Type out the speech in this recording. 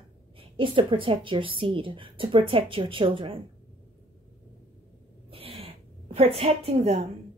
is to protect your seed, to protect your children. Protecting them.